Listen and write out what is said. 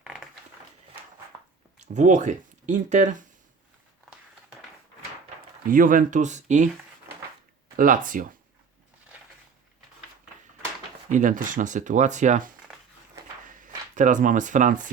Włochy. Inter, Juventus i Lazio. Identyczna sytuacja. Teraz mamy z Francji.